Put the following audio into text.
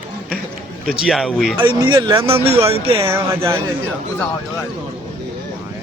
တကြည့်ရဝေး အဲ့မီးကလမ်းမမိသွားရင်ပြန်ငါကြာနေ ကိုစားအောင်ရောလိုက်။